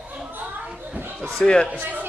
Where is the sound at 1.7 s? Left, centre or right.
Right.